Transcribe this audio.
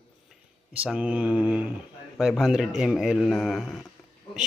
Isang 500 ml na.